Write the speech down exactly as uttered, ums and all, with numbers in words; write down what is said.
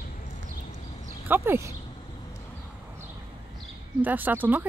Grappig. En daar staat er nog